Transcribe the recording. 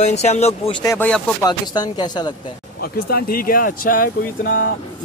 तो इनसे हम लोग पूछते हैं, भाई आपको पाकिस्तान कैसा लगता है? पाकिस्तान ठीक है, अच्छा है, कोई इतना।